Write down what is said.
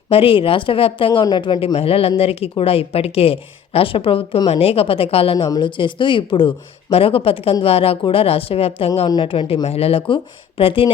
మరి రాష్ట్ర వ్యాప్తంగా ఉన్నటువంటి మహిళలందరికీ కూడా ఇప్పటికే రాష్ట్ర ప్రభుత్వం అనేక పథకాలను అమలు చేస్తూ ఇప్పుడు మరొక పథకం ద్వారా కూడా రాష్ట్ర వ్యాప్తంగా ఉన్నటువంటి మహిళలకు ప్రతి